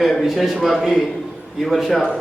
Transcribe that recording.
ವಿಶೇಷವಾಗಿ ಈ ವರ್ಷ.